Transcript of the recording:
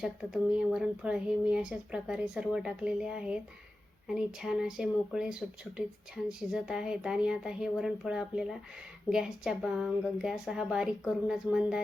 शकता तुम्ही वरणफळ हे मी अशाच प्रकारे सर्व टाकलेले आहेत आणि छान असे मोकळे सुटसुटीत छान शिजत आहेत. आणि आता हे वरणफळ आपल्याला गॅस हा बारीक करूनच मंद.